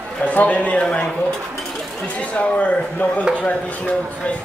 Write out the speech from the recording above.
Kaselehlie maing ko. This is our local traditional dress.